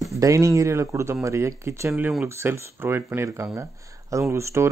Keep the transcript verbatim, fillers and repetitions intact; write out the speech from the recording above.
Dining ஏரியாவில் கொடுத்த மாதிரியே கிச்சன்லேயும் உங்களுக்கு செல்ஃப்ஸ் ப்ரொவைட் பண்ணியிருக்காங்க. அது உங்களுக்கு ஸ்டோரேஜ்.